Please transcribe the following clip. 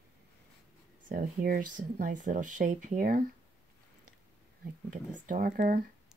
So here's a nice little shape here. I can get this darker.